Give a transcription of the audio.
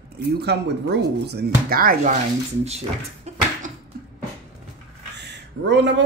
You come with rules and guidelines and shit. Rule number